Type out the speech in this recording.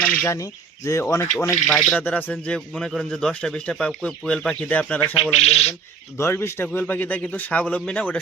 আমি জানি যে অনেক অনেক ভাই ব্রাদার আছেন যে মনে করেন যে 10টা 20টা কোয়েল পাখি দিয়ে আপনারা স্বাবলম্বী হবেন। 10-20টা কোয়েল পাখি দিয়ে কিন্তু স্বাবলম্বী না, ওটা।